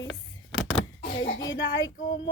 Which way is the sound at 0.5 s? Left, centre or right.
Centre.